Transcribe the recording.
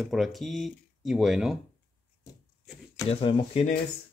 Por aquí y bueno, ya sabemos quién es.